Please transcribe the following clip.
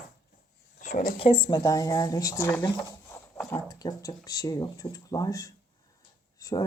Şöyle kesmeden yerleştirelim. Artık yapacak bir şey yok çocuklar. Şöyle.